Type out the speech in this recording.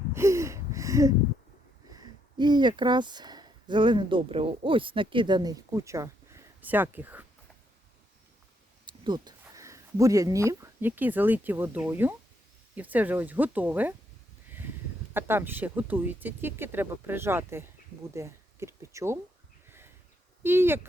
І якраз зелене добриво. Ось накиданий куча всяких тут бур'янів, які залиті водою. І все вже ось готове. А там ще готується тільки, треба прижати буде кирпичом. І якраз